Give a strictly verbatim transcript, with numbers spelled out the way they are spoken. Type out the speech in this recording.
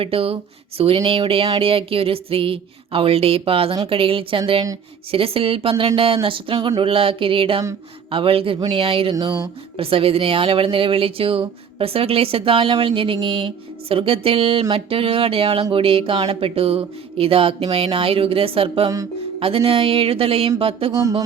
സൂര്യനെ ഉടയാടയാക്കിയ ഒരു സ്ത്രീ. അവളുടെ പാദങ്ങൾക്കടിയിൽ ചന്ദ്രൻ, ശിരസിൽ പന്ത്രണ്ട് നക്ഷത്രം കൊണ്ടുള്ള കിരീടം. അവൾ ഗർഭിണിയായിരുന്നു. പ്രസവവേദനയാൽ അവൾ നിലവിളിച്ചു. പ്രസവക്ലേശത്താൽ അവൾ ഞെരുങ്ങി. സ്വർഗത്തിൽ മറ്റൊരു അടയാളം കൂടി കാണപ്പെട്ടു. ഇതാ അഗ്നിമയനായൊരു ഉഗ്രസർപ്പം. അതിന് ഏഴുതലയും പത്ത് കൊമ്പും.